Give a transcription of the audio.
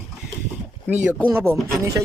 มีเหยื่อกุ้งครับผมทีนี้ใช้